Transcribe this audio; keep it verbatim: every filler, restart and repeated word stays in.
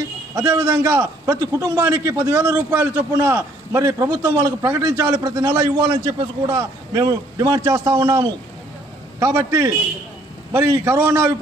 అదేవిధంగా ప్రతి కుటుంబానికి పదివేల రూపాయల చొప్పున మరి ప్రభుత్వం వాళ్ళకు ప్రకటించాలి, ప్రతి నెల ఇవ్వాలని చెప్పేసి కూడా మేము డిమాండ్ చేస్తూ ఉన్నాము. కాబట్టి మరి ఈ కరోనా.